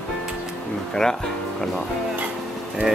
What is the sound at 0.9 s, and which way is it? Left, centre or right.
Speech, centre.